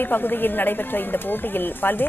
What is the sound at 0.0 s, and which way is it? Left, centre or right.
Speech, left.